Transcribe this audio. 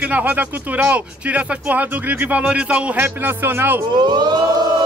Na roda cultural, tira essas porra do gringo e valoriza o rap nacional.